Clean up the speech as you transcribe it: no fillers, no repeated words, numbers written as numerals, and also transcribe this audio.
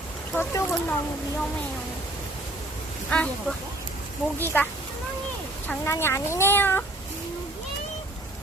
저쪽은 너무 위험해요. 아, 모기가 장난이 아니네요.